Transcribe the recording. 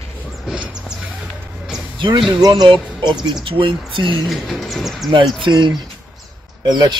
During the run-up of the 2019 election.